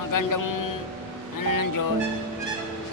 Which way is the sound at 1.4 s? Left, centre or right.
Left.